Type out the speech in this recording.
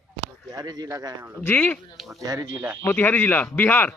मोतिहारी जिला का है हम लोग। जी? मोतिहारी जिला। मोतिहारी जिला, बिहार।